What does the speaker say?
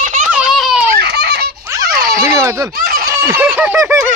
निघ बाहेर, चल.